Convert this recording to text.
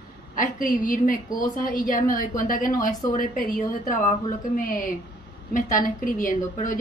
A escribirme cosas y ya me doy cuenta que no es sobre pedidos de trabajo lo que me están escribiendo. Pero